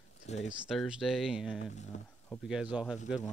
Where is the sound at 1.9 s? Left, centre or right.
Left.